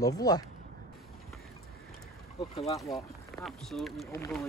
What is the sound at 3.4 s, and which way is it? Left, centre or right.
Speech, centre.